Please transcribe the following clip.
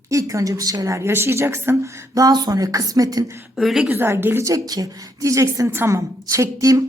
İlk önce bir şeyler yaşayacaksın. Daha sonra kısmetin öyle güzel gelecek ki diyeceksin tamam, çektiğim